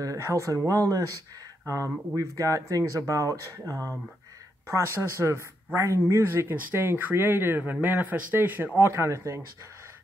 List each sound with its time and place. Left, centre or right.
0.0 s speech: right
8.7 s speech: right